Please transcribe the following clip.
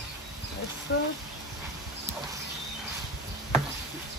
Այսպես։